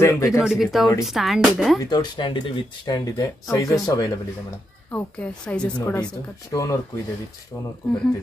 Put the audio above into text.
ಇದು ನೋಡಿ, without stand ಇದೆ. ವಿತೌಟ್ ಸ್ಟ್ಯಾಂಡ್ ಇದೆ, ವಿತ್ ಸ್ಟ್ಯಾಂಡ್ ಇದೆ, ಸೈಜಸ್ ಅವೈಲೇಬಲ್ ಇದೆ madam. Okay, sizes ಕೂಡ ಸಿಗುತ್ತೆ. ಸ್ಟೋನ್ ವರ್ಕ್ ಇದೆ, with stone work ಬರುತ್ತೆ.